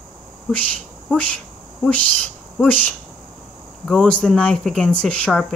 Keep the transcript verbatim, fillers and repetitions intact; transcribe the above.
Whoosh, whoosh, whoosh, whoosh goes the knife against the sharp.